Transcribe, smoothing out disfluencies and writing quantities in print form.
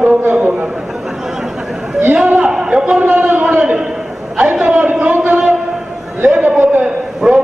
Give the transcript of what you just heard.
బ్రోకర్లు ఉన్నారు. ఇవాళ ఎవరినైనా చూడండి, అయితే వాడు జోకరు లేకపోతే.